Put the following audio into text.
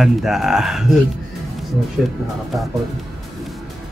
Panda. So shit, nakakatakot.